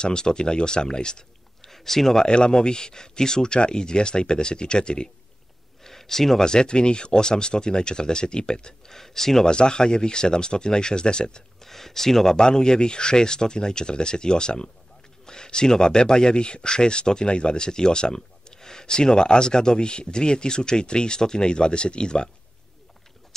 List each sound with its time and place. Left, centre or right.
0.0 s speech: left
1.6 s a sound: centre
2.2 s speech: left
5.9 s a sound: centre
6.4 s speech: left
8.9 s speech: centre
9.5 s speech: left
11.6 s speech: centre
12.4 s speech: left